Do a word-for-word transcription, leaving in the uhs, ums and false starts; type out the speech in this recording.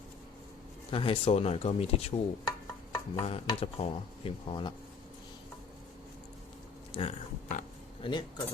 ถ้าไฮโซหน่อยก็มีทิชชู่ ผมว่าน่าจะพอเพียงพอละ อ่าปรับอันเนี้ยก็